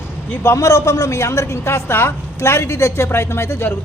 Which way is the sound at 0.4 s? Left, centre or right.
Left.